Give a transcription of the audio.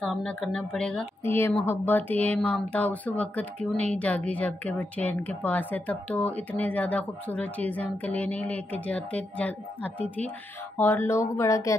सामना करना पड़ेगा। ये मोहब्बत, ये ममता उस वक्त क्यों नहीं जागी जबकि बच्चे इनके पास है? तब तो इतने ज़्यादा खूबसूरत चीज़ें उनके लिए नहीं लेके आती थी और लोग बड़ा कहते।